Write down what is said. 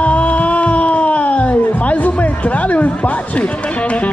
Mais uma entrada e um empate.